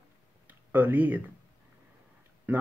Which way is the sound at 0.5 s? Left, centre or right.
Right.